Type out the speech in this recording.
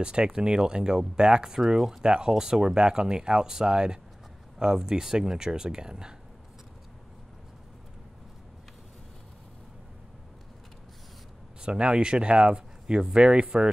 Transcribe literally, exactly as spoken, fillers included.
Just take the needle and go back through that hole so we're back on the outside of the signatures again. So now you should have your very first